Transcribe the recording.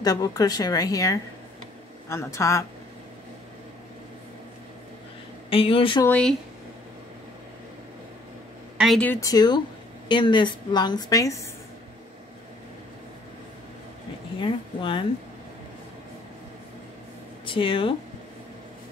Double crochet right here on the top. And usually I do two in this long space right here. 1, 2.